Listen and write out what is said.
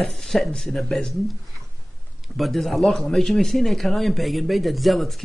Sentence in a bezdin. But there's halacha l'meishem mesina kanayim pagan that zealots.